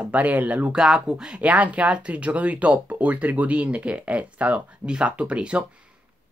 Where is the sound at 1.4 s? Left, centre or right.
Right.